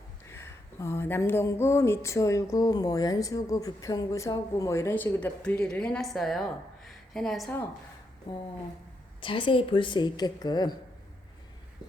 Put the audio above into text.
남동구, 미추홀구, 뭐 연수구, 부평구, 서구 뭐 이런 식으로 다 분리를 해놨어요. 해놔서 자세히 볼 수 있게끔.